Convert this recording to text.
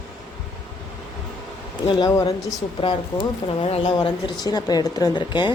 நல்லா உறைஞ்சி சூப்பராக இருக்கும். இப்போ நம்ம நல்லா உறைஞ்சிருச்சு. நான் இப்போ எடுத்துகிட்டு வந்திருக்கேன்.